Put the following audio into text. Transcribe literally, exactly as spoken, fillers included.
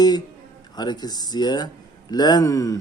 Hareketsiz ye. Len.